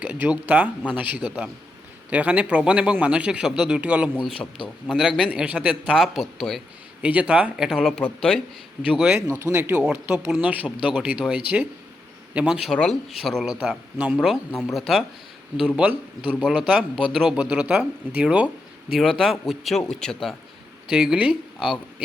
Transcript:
যোগ তা মানসিকতা। তো এখানে প্রবণ এবং মানসিক শব্দ দুটি হলো মূল শব্দ, মনে রাখবেন। এর সাথে তা প্রত্যয়, এই যে তা, এটা হলো প্রত্যয়, যুগে নতুন একটি অর্থপূর্ণ শব্দ গঠিত হয়েছে। যেমন সরল সরলতা, নম্র নম্রতা, দুর্বল দুর্বলতা, ভদ্র ভদ্রতা, দৃঢ় দৃঢ়তা, উচ্চ উচ্চতা। তো এইগুলি।